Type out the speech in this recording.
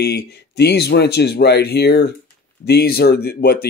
These wrenches right here, these are what the